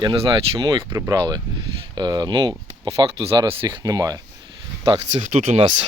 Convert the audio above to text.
Я не знаю, чому їх прибрали. Ну, по факту зараз їх немає. Так, це тут у нас.